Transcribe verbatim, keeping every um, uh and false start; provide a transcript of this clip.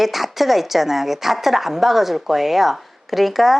다트가 있잖아요. 다트를 안 박아줄 거예요. 그러니까.